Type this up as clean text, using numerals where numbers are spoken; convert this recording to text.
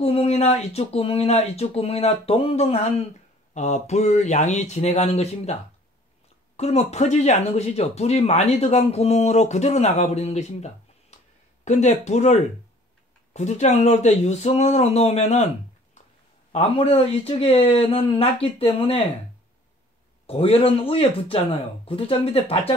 구멍이나 이쪽 구멍이나 이쪽 구멍이나 동등한 불 양이 진행하는 것입니다. 그러면 퍼지지 않는 것이죠. 불이 많이 들어간 구멍으로 그대로 나가버리는 것입니다. 근데 불을 구두장을 놓을 때 유성원으로 놓으면은 아무래도 이쪽에는 낮기 때문에 고열은 위에 붙잖아요. 구두장 밑에 바짝.